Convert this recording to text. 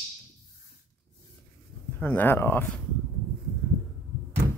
Turn that off.